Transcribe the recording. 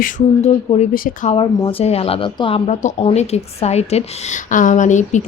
সুন্দর পরিবেশে খাওয়ার মজাই আলাদা। তো আমরা তো অনেক এক্সাইটেড, মানে।